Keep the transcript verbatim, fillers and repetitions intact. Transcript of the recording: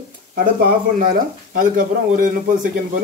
அடுப்பு ஆஃப் பண்ணாலும் அதுக்கப்புறம் ஒரு முப்பது செகண்ட் போல்.